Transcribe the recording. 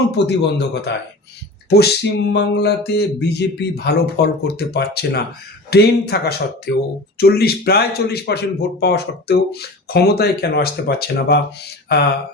প্রতিবন্ধকতায় পশ্চিমবাংলাতে BJP ভালো ফল করতে পারছে না? ট্রেন থাকা সত্ত্বেও, প্রায় 40% ভোট পাওয়া সত্ত্বেও ক্ষমতায় কেন আসতে পারছে না বা?